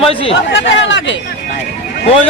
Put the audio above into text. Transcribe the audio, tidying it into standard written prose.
পাইছি। লাগে। কই?